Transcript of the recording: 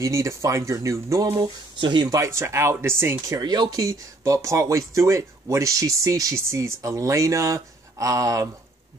You need to find your new normal. So he invites her out to sing karaoke, but partway through it, what does she see? She sees Elena.